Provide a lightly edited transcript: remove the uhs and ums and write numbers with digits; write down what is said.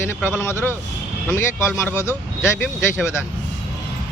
ಏನೇ ಪ್ರಾಬ್ಲಮ್ ಆದರೂ ನಮಗೆ ಕಾಲ್ ಮಾಡ್ಬೋದು. ಜೈ ಭೀಮ್, ಜೈ ಸಂವಿಧಾನ.